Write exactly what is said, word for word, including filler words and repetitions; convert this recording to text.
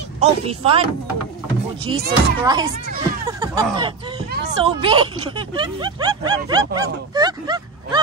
Oh, fy fan. Oh, Jesus Christ. So big.